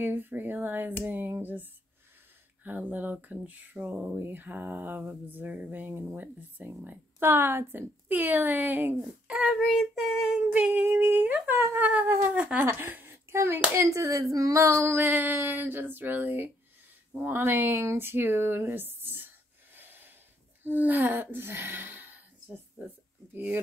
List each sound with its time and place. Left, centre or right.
0.0 s speech: right
9.0 s child singing: centre
10.5 s speech: right
11.7 s speech: right
13.7 s speech: right